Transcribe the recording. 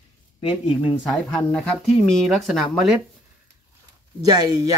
เป็นอีกหนึ่งสายพันธุ์นะครับ ที่มีลักษณะเมล็ด ใหญ่